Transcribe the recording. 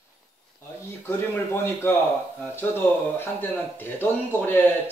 이 그림을 보니까 저도 한때는 대돈고래.